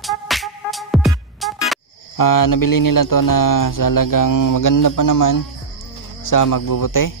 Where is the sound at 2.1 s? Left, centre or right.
Left.